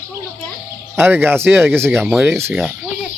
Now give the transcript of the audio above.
আরে গাছই হয়ে গেছে গা, মরে গেছে গা।